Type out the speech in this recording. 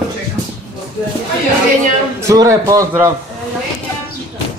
Cure, pozdrav!